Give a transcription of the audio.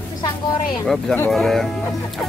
Pisang goreng. Oh, pisang goreng.